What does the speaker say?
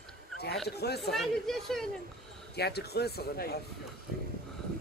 Die hatte größeren. Die hatte größeren oft.